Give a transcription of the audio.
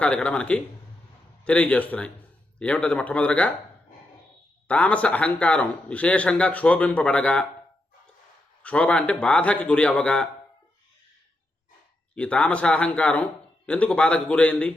ఇక్కడ మనకి తెలియజేస్తున్నాయి. ఏమిటది? మొట్టమొదటిగా తామస అహంకారం విశేషంగా క్షోభింపబడగా, క్షోభ అంటే బాధకి గురి అవగా. ఈ తామస అహంకారం ఎందుకు బాధకు గురైంది?